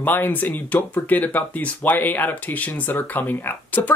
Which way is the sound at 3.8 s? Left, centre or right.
Left.